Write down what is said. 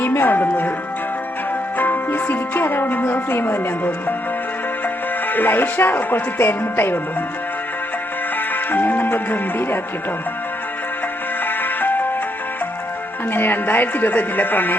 ഫ്രീമ കൊണ്ടുവന്നത്. ഈ സിലിക്ക് ആരാ കൊണ്ടുവന്നത്? ഫ്രീമ തന്നെയാന്ന് തോന്നുന്നു. ലൈഷ കുറച്ച് തേൻമിഠായി കൊണ്ടുവന്നു. അങ്ങനെ നമ്മൾ ഗംഭീരാക്കി കേട്ടോ. അങ്ങനെ 2025 പ്രണയ.